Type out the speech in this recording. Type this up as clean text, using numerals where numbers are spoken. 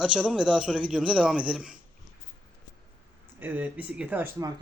Açalım ve daha sonra videomuza devam edelim. Evet, bisikleti açtım arkadaşlar.